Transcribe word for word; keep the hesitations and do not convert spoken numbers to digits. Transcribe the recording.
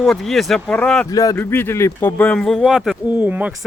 От є апарат для любителів по Б М Вувати у.